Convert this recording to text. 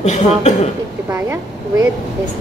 of Intibaya with Ms.